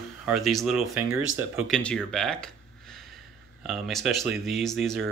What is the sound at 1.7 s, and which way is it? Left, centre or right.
Speech, centre.